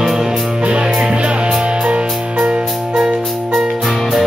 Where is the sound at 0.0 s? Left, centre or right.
Centre.